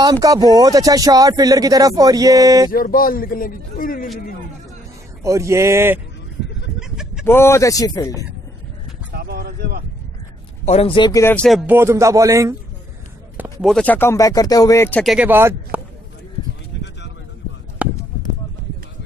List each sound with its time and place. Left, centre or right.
0.0 s speech: centre
2.7 s a man's voice: left
5.2 s speech: centre
6.8 s chicken: centre
7.2 s speech: centre
9.1 s a sound: right
10.6 s speech: left; by 12.5 s centre
13.4 s speech: centre
17.8 s a sound: centre